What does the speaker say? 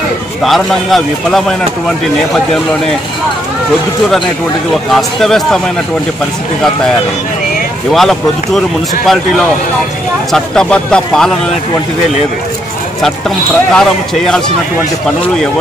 దారుణంగా విఫలమైనటువంటి నేపథ్యంలోనే ప్రొద్దుటూరు అనేటువంటిది ఒక అస్తవ్యస్తమైనటువంటి పరిస్థితిగా తయారైంది. ఇవాళ ప్రొద్దుటూరు మున్సిపాలిటీలో చట్టబద్ధ పాలన అనేటువంటిదే లేదు. చట్టం ప్రకారం చేయాల్సినటువంటి పనులు ఎవరు